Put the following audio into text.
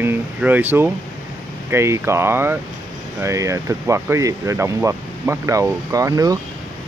Rơi xuống, cây cỏ rồi thực vật có gì, rồi động vật bắt đầu có nước.